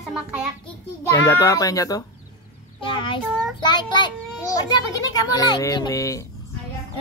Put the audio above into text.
Sama kayak Kiki, guys. Yang jatuh apa yang jatuh? Guys, like. Udah begini kamu like gini.